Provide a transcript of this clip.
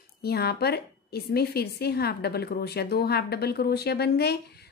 यहाँ पर इसमें फिर से half double crochet, दो half double crochet बन गए।